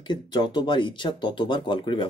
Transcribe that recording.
যতবার ইচ্ছা ততবার কল করে।